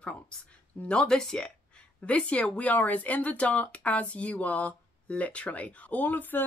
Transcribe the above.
Prompts. Not this year. This year we are as in the dark as you are, literally. All of the